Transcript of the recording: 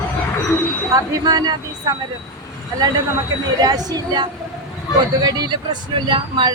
അഭിമാനാദി സമരം. അല്ലാണ്ട് നമുക്ക് നിരാശയില്ല, കൊതുകടിയിൽ പ്രശ്നമില്ല, മഴ.